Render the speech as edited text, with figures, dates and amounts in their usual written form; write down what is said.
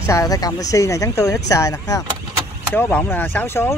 Xài tay cầm taxi này trắng tươi ít xài nè ha. Số bọng là 6 số.